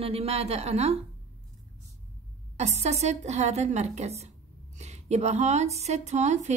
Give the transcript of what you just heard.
لماذا أنا أسست هذا المركز. يبقى هون set هون في.